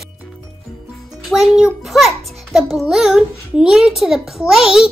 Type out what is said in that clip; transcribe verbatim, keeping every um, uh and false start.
When you put the balloon near to the plate,